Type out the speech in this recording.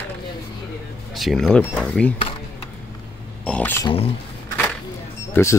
See another Barbie. Awesome. This